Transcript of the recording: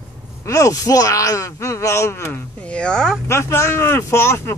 No, 4,000, 2,000. Yeah? That's not even possible.